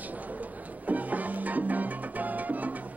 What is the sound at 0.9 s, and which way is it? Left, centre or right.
Music, right.